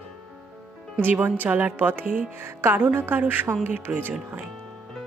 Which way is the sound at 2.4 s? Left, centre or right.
Right.